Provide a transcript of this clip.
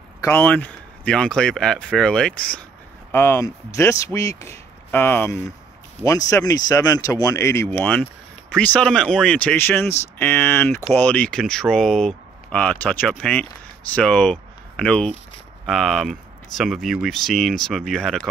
Colin, the Enclave at Fairlakes. This week, 177 to 181, pre-settlement orientations and quality control touch-up paint. So I know some of you we've seen, some of you had a